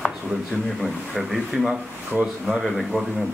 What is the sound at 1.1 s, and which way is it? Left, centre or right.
Speech, centre.